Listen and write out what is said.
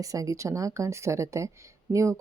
ಆಗಿ ಚೆನ್ನಾಗಿ ಕಾಣಿಸ್ತಾ ಇರುತ್ತೆ. ನೀವು.